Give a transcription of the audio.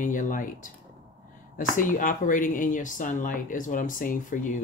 In your light. I see you operating in your sunlight is what I'm seeing for you.